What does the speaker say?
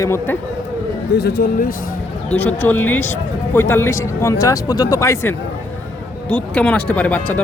এই মুহূর্তে? 240। 240, 45, 50 পর্যন্ত পাইছেন। দুধ কেমন আসতে পারে বাচ্চা?